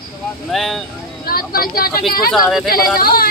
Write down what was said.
मैं हफीजपुर से आ रहे थे।